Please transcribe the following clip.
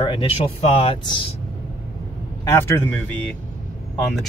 Initial thoughts after the movie on the